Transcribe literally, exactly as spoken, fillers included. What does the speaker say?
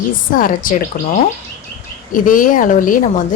நைஸாக அரைச்சி எடுக்கணும். இதே அளவுலேயே நம்ம வந்து.